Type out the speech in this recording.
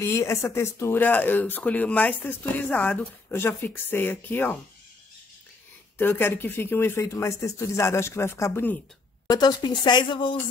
Essa textura, eu escolhi mais texturizado, eu já fixei aqui, ó. Então, eu quero que fique um efeito mais texturizado, acho que vai ficar bonito. Quanto aos pincéis, eu vou usar.